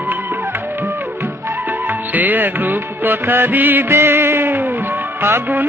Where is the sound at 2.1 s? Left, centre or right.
Right.